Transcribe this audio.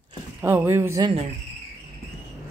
Oh, we was in there.